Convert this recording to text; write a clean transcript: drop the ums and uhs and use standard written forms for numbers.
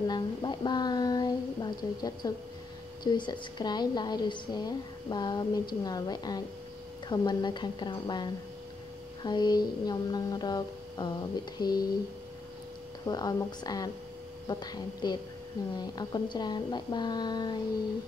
ហ្នឹង bye bye។ បើចូលចិត្តសូមជួយ Subscribe Like ឬ Share។ បើមានចម្ងល់អ្វីអាច comment នៅខាងក្រោមបាន ហើយខ្ញុំនឹងរកវិធីធ្វើឲ្យមុខស្អាតបន្ថែមទៀតហ្នឹងហើយ។ អរគុណច្រើន bye bye។